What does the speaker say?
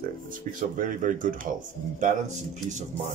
It speaks of very, very good health, balance and peace of mind.